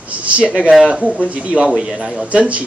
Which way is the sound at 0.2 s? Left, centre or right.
Right.